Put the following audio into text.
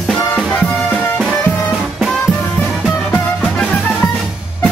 (no speech)